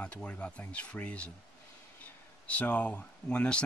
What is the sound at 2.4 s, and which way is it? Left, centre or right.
Speech, left.